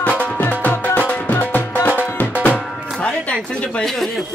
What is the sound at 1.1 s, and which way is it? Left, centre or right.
Music, left.